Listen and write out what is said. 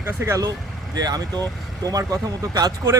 কাছে গেল যে আমি তো তোমার কথা মতো কাজ করে।